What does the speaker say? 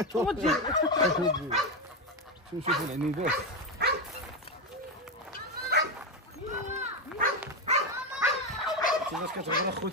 توم وجيري. شوفوا العنيدات كيفاش كتغبر اخوتي.